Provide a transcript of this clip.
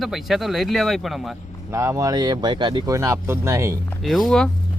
તો પૈસા તો લઈ જ લેવાય પણ અમારે. ના મળે, એ ભાઈ કદી કોઈને આપતો જ નહીં. એવું હે?